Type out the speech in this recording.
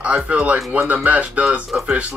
I feel like when the match does officially